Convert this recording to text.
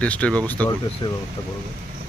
টেস্টের ব্যবস্থা জল টেস্টের ব্যবস্থা করবো।